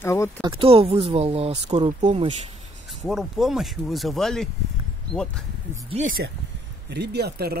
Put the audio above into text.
А кто вызвал скорую помощь? Скорую помощь вызывали вот здесь ребята.